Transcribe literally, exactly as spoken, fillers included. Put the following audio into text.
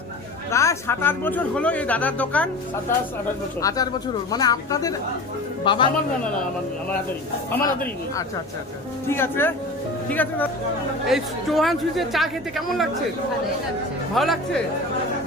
প্রায় সাত আট বছর হলো এই দাদার দোকান। সাতাশ আঠাশ বছর। আট বছর হলো, মানে আপনাদের বাবা? আমার না না না আমার আমার হাতেরই, আমার হাতেরই। আচ্ছা আচ্ছা আচ্ছা, ঠিক আছে ঠিক আছে দাদা। এই চৌহান সুইচের চা খেতে কেমন লাগছে? ভালো লাগছে।